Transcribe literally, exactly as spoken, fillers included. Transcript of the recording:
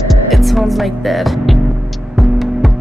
It sounds like that.